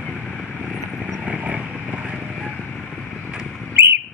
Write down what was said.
(no speech)